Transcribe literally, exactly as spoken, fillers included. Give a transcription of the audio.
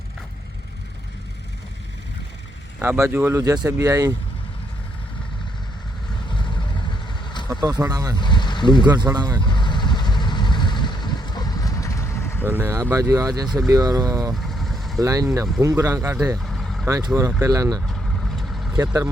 આ બાજુ ઓલું જેસીબી અહીં પટ્ટો ચડાવે, ડુંગર ચડાવે. અને આ બાજુ આ જેસીબી વાળો લાઈનના ભૂંગરા કાઢે આઠ વર્ષ પહેલાના ખેતરમાં.